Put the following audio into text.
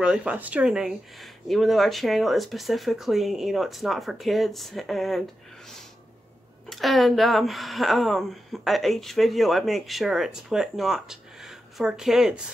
Really frustrating, even though our channel is specifically, you know, it's not for kids, and at each video I make sure it's put not for kids.